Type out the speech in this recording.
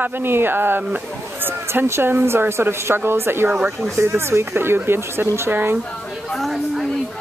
Have any tensions or sort of struggles that you are working through this week that you would be interested in sharing?